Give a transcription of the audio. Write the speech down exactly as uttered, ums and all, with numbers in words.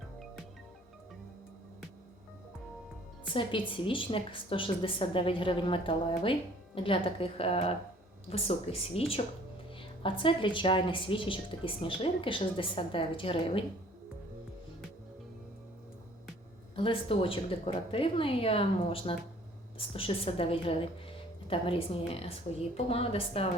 Це підсвічник сто шістдесят дев'ять гривень металевий для таких е, високих свічок. А це для чайних свічечок такі сніжинки шістдесят дев'ять гривень. Листочок декоративний, можна сто шістдесят дев'ять гривень. Там різні свої помади ставити.